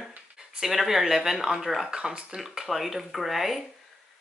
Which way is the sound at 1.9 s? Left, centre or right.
Centre.